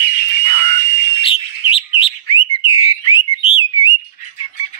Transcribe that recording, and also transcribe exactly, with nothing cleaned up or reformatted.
(no speech)